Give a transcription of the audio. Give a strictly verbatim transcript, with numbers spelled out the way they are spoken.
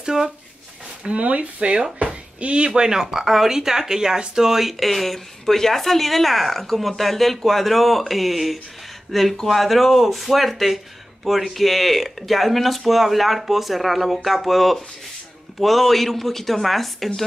Estuvo muy feo. Y bueno, ahorita que ya estoy, eh, pues ya salí de la, como tal, del cuadro, eh, del cuadro fuerte, porque ya al menos puedo hablar, puedo cerrar la boca, puedo, puedo oír un poquito más. Entonces,